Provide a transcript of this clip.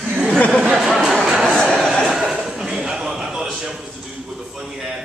I mean, I thought a chef was the dude with the funny hat.